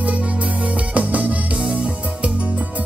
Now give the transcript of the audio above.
(no speech)